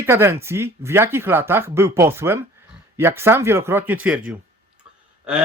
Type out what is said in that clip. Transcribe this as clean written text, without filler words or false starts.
Kadencji, w jakich latach był posłem, jak sam wielokrotnie twierdził?